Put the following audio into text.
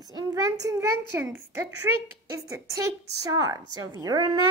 Invent inventions. The trick is to take charge of your imagination.